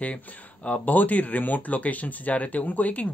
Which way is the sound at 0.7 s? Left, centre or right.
Left.